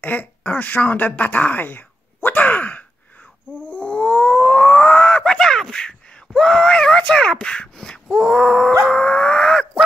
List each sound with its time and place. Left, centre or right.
0.0 s speech: left
3.6 s a sound: left
8.8 s groan: left